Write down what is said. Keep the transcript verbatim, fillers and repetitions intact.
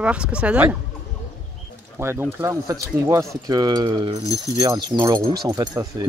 Voir ce que ça donne. Ouais. Ouais, donc là, en fait, ce qu'on voit, c'est que les civières, elles sont dans leur rousse. En fait, ça, c'est.